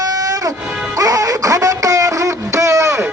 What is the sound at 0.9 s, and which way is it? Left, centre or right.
Music, right.